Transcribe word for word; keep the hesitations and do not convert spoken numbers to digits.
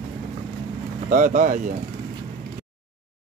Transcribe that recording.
Tới tới là gì?